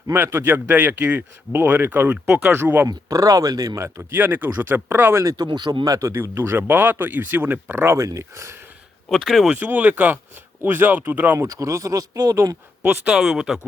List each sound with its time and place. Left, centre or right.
0.1 s speech: right
3.1 s speech: right
3.8 s a man's voice: right
4.1 s speech: right
5.2 s speech: right
5.5 s speech: right
6.1 s speech: right
7.9 s a man's voice: right
9.0 s speech: centre
9.6 s speech: right
11.3 s a man's voice: right
13.1 s speech: centre